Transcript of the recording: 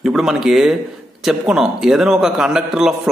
ఇప్పుడు మనకి చెప్పుకున్నాం, ఏదైనా ఒక కండక్టర్లో.